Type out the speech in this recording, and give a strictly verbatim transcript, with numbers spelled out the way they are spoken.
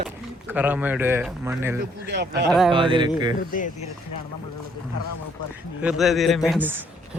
കറാമയുടെ മണ്ണിൽ നട്ടപ്പാതിരക്ക്. ഹൃദയതീരം മീൻസ്.